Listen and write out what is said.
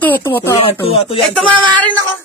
Two, two, two, two. Two, two, Eh, tumama rin ako.